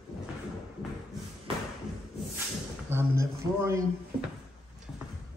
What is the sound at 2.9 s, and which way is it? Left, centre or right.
Speech, centre.